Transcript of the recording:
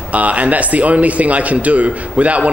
And that's the only thing I can do without wanting